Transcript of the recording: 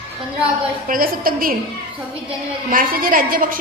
15 August. प्रजासत्ताक दिन. 26 जानेवारी. महाराष्ट्राचे राज्य पक्षी.